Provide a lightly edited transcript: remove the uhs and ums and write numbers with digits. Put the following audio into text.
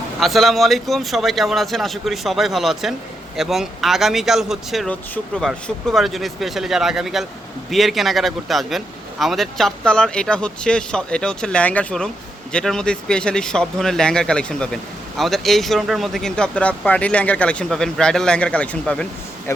আসসালামু আলাইকুম, সবাই কেমন আছেন? আশা করি সবাই ভালো আছেন। এবং আগামীকাল হচ্ছে রোজ শুক্রবার, শুক্রবারের জন্য স্পেশালি যারা আগামীকাল বিয়ের কেনাকাটা করতে আসবেন, আমাদের চারতলার এটা হচ্ছে লেহেঙ্গার শোরুম, যেটার মধ্যে স্পেশালি সব ধরনের লেহেঙ্গার কালেকশন পাবেন। আমাদের এই শোরুমটার মধ্যে কিন্তু আপনারা পার্টি লেহেঙ্গার কালেকশন পাবেন, ব্রাইডাল লেহেঙ্গার কালেকশন পাবেন।